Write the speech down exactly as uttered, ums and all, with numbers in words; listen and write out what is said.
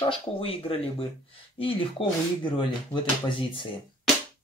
Шашку выиграли бы и легко выигрывали в этой позиции.